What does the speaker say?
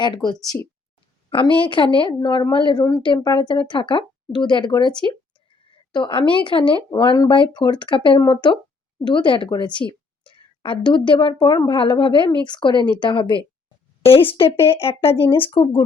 Add করছি। আমি এখানে নর্মাল রুম টেম্পারেচারে থাকা দুধ অ্যাড করেছি। তো আমি এখানে 1/4 কাপের মতো দুধ অ্যাড করেছি। আর দুধ দেওয়ার পর ভালোভাবে মিক্স করে নিতে হবে। এই স্টেপে একটা জিনিস খুব